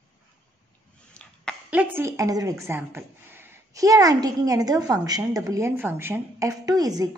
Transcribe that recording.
Let's see another example. Here I am taking another function, the Boolean function f2 is equal